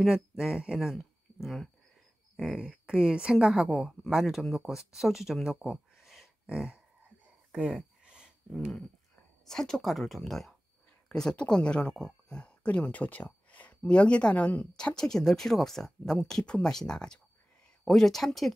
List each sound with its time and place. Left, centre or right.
0.1 s speech: centre
0.9 s a sound: centre
2.5 s a woman's voice: right
8.0 s a sound: centre
9.4 s speech: centre
11.1 s speech: centre; by 14.7 s left
14.8 s speech: centre